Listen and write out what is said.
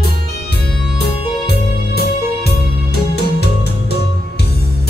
(no speech)